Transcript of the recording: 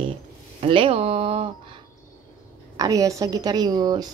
Leo, Aries, Sagittarius.